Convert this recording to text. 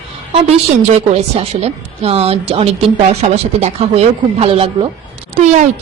বেশ এনজয় করেছে আসলে। অনেকদিন পর সবার সাথে দেখা হয়েও খুব ভালো লাগলো। তো এই আর কি।